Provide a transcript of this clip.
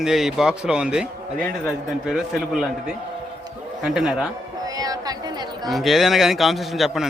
ఈ బాక్స్లో ఉంది. అదేంటి రాజు దాని పేరు? సెలుపులు లాంటిది కంటైనరా? ఇంకేదైనా కానీ కాంపిటీషన్ చెప్పండి.